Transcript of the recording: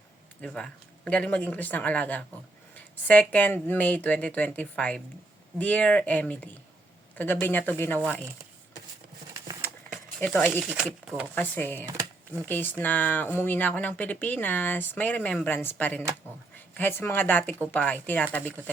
Di ba? Galing mag-English ng alaga ko. 2nd May 2025. Dear Emily. Kagabi niya to ginawa eh. Ito ay iki-keep ko kasi in case na umuwi na ako ng Pilipinas, may remembrance pa rin ako. Kahit sa mga dati ko pa, ay tinatabi ko.